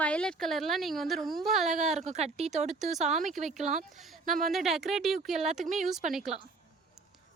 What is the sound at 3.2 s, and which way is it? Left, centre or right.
Speech, centre.